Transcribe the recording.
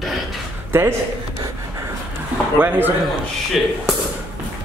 Dead? Where is it? Shit.